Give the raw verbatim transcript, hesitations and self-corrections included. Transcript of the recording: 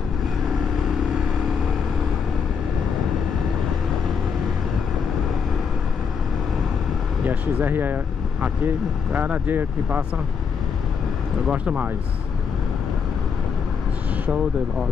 E a X R aqui, cada dia que passa, eu gosto mais. Show de bola.